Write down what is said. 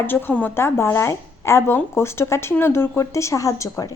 কার্যক্ষমতা বাড়ায় এবং কোষ্ঠকাঠিন্য দূর করতে সাহায্য করে।